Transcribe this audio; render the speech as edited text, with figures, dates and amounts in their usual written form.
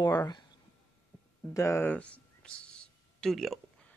For the studio.